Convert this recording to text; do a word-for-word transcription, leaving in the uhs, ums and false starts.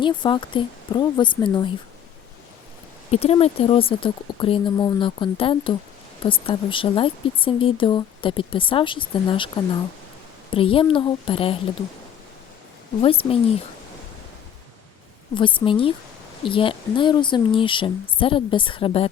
Факти про восьминогів. Підтримайте розвиток україномовного контенту, поставивши лайк під цим відео та підписавшись на наш канал. Приємного перегляду! Восьминіг. Восьминіг є найрозумнішим серед безхребетних.